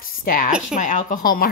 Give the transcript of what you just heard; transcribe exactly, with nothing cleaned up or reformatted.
Stash, my alcohol marker.